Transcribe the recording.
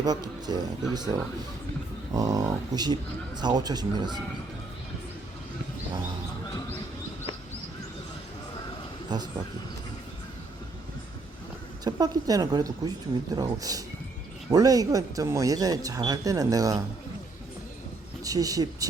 바퀴째 거기서 94, 5초씩 밀었습니다. 와, 다섯 바퀴. 첫 바퀴째는 그래도 90초 밀더라고. 원래 이거 좀 뭐 예전에 잘 할 때는 내가 77.